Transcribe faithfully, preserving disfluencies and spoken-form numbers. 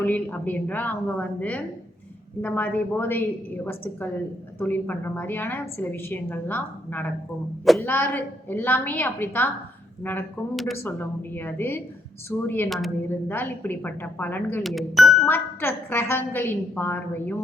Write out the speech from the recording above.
தொழில் அப்படின்றா அவங்க வந்து இந்த மாதிரி போதை வஸ்துக்கள் தொழில் பண்ணுற மாதிரியான சில விஷயங்கள்லாம் நடக்கும். எல்லாரும் எல்லாமே அப்படித்தான் நடக்கும்ன்று சொல்ல முடியாது. சூரியன் அங்கு இருந்தால் இப்படிப்பட்ட பலன்கள் இருக்கும். மற்ற கிரகங்களின் பார்வையும்.